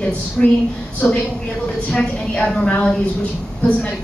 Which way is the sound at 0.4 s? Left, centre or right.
Centre.